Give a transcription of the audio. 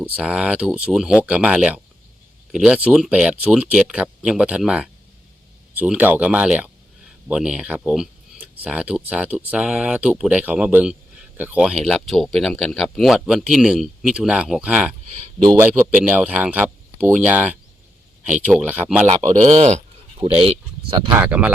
สาธุ06ก็มาแล้ว คือเหลือ08 07ครับ ยังบ่ทันมา09ก็มาแล้ว บ่แน่ครับผม สาธุสาธุสาธุผู้ใดเข้ามาเบิงก็ขอให้รับโชคไปนำกันครับ งวดวันที่1มิถุนา65ดูไว้เพื่อเป็นแนวทางครับ ปูญา ให้โชคแล้วครับ มารับเอาเด้อผู้ใดศรัทธาก็มา